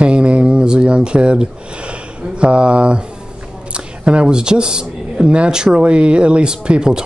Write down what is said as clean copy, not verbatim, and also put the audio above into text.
Painting as a young kid. And I was just naturally, at least people told